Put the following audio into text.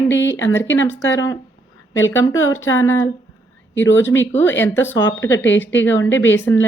అండి, అందరికీ నమస్కారం. Welcome to our channel. ఈరోజు మీకు ఎంతో సాఫ్ట్గా టేస్టీగా ఉండే బేసన్.